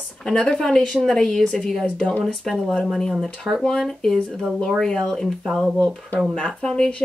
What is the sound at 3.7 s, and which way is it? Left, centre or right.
Speech, centre.